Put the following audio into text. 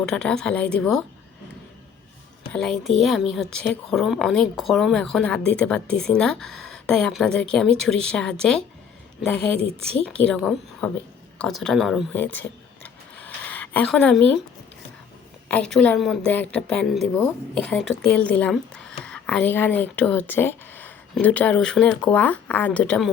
বোটাটা ফেলাই দিব। ফেলাই দিয়ে আমি হচ্ছে গরম, অনেক গরম, এখন হাত দিতে পারতেছি না, তাই আপনাদেরকে আমি ছুরির সাহায্যে দেখাই দিচ্ছি কীরকম হবে, কতটা নরম হয়েছে। এখন আমি এক চুলার মধ্যে একটা প্যান দিব, এখানে একটু তেল দিলাম, আর এখানে একটু হচ্ছে দুটা রসুনের কোয়া আর দুটা।